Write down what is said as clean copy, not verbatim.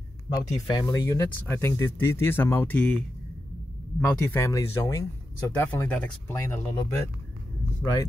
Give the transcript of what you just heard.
Multi-family units. I think these are multi-family zoning. So definitely that explain a little bit, right?